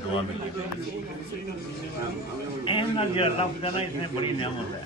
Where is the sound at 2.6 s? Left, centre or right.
Centre.